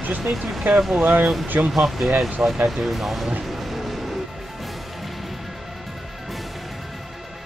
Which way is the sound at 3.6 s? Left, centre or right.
Centre.